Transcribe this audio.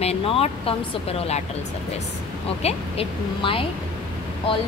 May not come superolateral surface. Okay, it might always.